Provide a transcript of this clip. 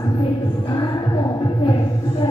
3 4 5 6 7 8.